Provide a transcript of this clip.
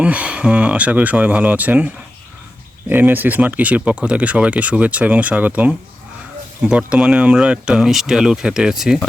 আশা করি সবাই ভালো আছেন। MS smart কৃষির পক্ষ থেকে সবাইকে শুভেচ্ছা এবং স্বাগতম। বর্তমানে আমরা একটা মিষ্টি আলুর খেতে আছি।